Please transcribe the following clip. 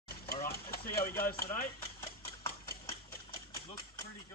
All right, let's see how he goes today. Looks pretty good.